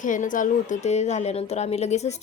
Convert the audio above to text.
खेळणं चालू होतं. ते झाल्यानंतर आम्ही लगेचच.